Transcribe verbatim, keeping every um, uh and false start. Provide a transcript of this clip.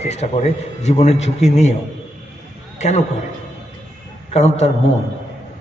চেষ্টা করে জীবনের ঝুঁকি নিয়েও। কেন করে? কারণ তার মন।